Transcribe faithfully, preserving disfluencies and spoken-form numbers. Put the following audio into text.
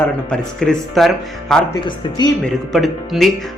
పరిష్కరిస్తారు. ఆర్థిక స్థితి మెరుగుపడుతుంది.